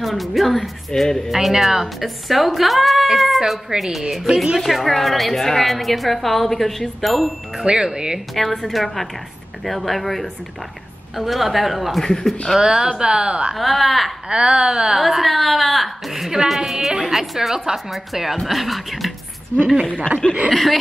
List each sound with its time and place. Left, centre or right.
0.0 s a woman's voice: centre
1.0 s speech: centre
1.3 s a woman's voice: centre
7.5 s a woman's voice: centre
8.4 s a woman's voice: centre
12.0 s speech: centre
12.5 s a woman's voice: centre
13.6 s a woman's voice: centre
14.3 s a woman's voice: right
15.0 s a woman's voice: centre
20.2 s a woman's voice: left